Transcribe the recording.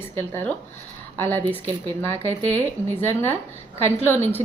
తీసుకెళ్తారో అలా తీసుకెళ్ళిపోయింది. నాకైతే నిజంగా కంట్లో నుంచి.